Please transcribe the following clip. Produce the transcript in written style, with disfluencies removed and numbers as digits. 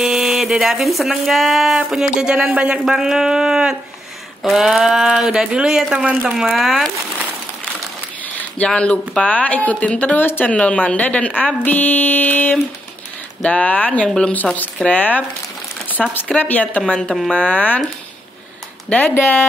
Dede Abim seneng gak punya jajanan banyak banget? Wah, udah dulu ya teman-teman. Jangan lupa ikutin terus channel Manda dan Abim. Dan yang belum subscribe, subscribe ya teman-teman. Dadah.